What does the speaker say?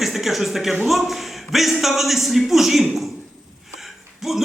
Таке щось таке було, виставили сліпу жінку.